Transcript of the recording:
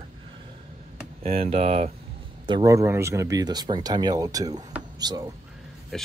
And the Roadrunner is going to be the springtime yellow too. So it's